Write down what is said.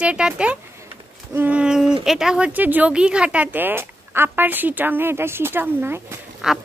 এটাতে এটা হচ্ছে যোগীঘাটাতে, আপার সিটংয়ে, এটা সিটং নয়।